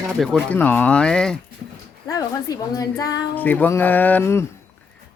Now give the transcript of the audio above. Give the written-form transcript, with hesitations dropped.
เป๋นคนตี้ไหน แล้วเป๋นคนศรีบัวเงินเจ้า ศรีบัวเงิน